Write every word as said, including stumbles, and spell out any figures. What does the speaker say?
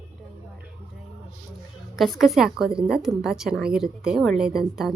ಗಸಗಸೆ ಹಾಕೋದ್ರಿಂದ ತುಂಬ ಚೆನ್ನಾಗಿರುತ್ತೆ, ಒಳ್ಳೆಯದಂತ.